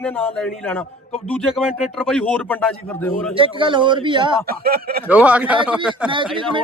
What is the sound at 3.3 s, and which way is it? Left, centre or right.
A man's voice, centre.